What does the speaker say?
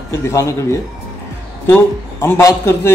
दिखाने के लिए। तो हम बात करते